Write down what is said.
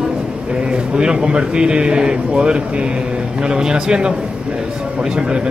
Pudieron convertir jugadores que no lo venían haciendo, por ahí siempre depende.